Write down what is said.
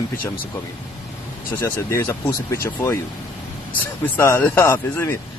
Picture mi see come in. So she said, "There's a pussy picture for you." So mi start laugh, yuh see mi?